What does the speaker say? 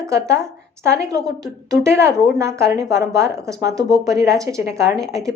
કરતા સ્થાનિક લોકો તૂટેલા રોડના કારણે વારંવાર અકસ્માતનો ભોગ બની રહ્યા છે, જેને કારણે અહીંથી